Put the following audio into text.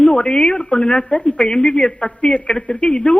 ஒரே ஒரு பொண்ணு தான் சார். இப்போ MBBS first year கிடைச்சிருக்கு. இதுவும்.